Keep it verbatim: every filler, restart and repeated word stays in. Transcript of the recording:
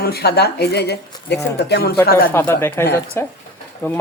সাদা, এই যে এই যে দেখছেন তো কেমন সাদা জিহ্বাটাও সাদা দেখাই হ্যাঁ। যাচ্ছে। এবং।